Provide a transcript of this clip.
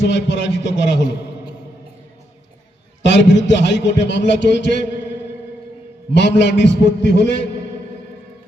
সময় পরাজিত করা হলো। তার বিরুদ্ধে হাইকোর্টে মামলা চলছে। মামলা নিষ্পত্তি হলে।